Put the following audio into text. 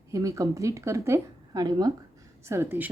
हे मी कंप्लीट करते आणि मग सरते.